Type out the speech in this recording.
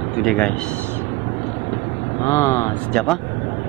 Tu dia guys. Ha, sekejap ah.